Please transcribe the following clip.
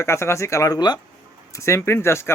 কাছাকাছি কালারগুলো same print, just.